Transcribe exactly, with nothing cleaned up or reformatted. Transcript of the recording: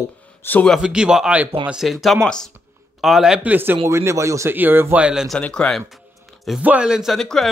So we have to give a eye on Saint Thomas. All I place them where we never used to hear violence and the crime. The violence and the crime.